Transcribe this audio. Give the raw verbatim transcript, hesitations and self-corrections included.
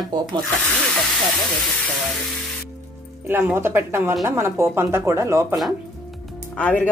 పోపు మొత్తాన్ని పప్పుచారులో వేసేసుకోవాలి. ఇలా మూత పెట్టడం వల్ల మన పోపు అంతా కూడా లోపల ఆవిరిగా.